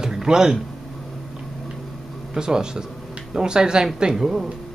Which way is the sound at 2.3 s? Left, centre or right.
Right.